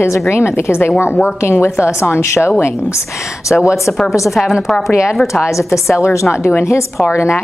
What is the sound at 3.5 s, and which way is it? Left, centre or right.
Speech, left.